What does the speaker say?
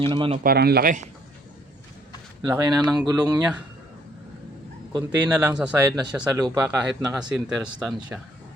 Nyo naman, oh, parang laki. Laki na ng gulong niya. Kunti na lang sa side na siya sa lupa kahit naka center stand siya.